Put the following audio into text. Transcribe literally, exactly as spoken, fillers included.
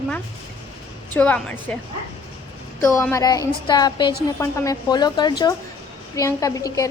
જોવા મળશે. તો અમારા ઇન્સ્ટા પેજને પણ તમે ફોલો કરજો, પ્રિયંકા બ્યુટી કેર.